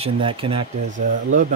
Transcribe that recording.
That can act as a load